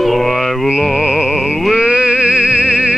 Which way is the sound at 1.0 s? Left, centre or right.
Centre.